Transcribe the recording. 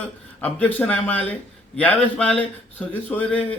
Objection आहे म्हणाले. यावेळेस म्हणाले सगळे सोयरे.